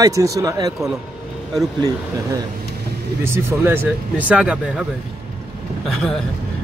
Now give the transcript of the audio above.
Flight nso na ɛrekɔ no, aeroplane ɛhɛn ebesi fam na ɛsɛ mesaga bɛn ha baabi.